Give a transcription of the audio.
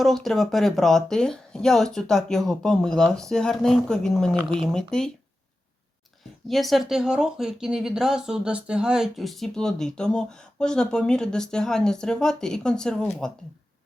Горох треба перебрати. Я ось отак його помила все гарненько, він в мене вимитий. Є сорти гороху, які не відразу достигають усі плоди, тому можна по мірі достигання зривати і консервувати.